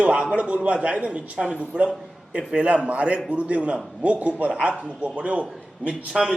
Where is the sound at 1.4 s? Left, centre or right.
Centre.